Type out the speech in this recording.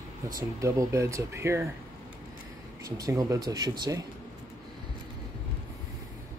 Got some double beds up here. Some single beds, I should say.